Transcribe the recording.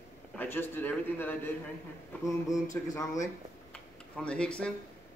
I just did everything that I did right here. Boom, boom, took his arm away from the Rickson.